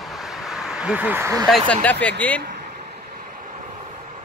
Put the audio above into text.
This is Hyundai Santa Fe again.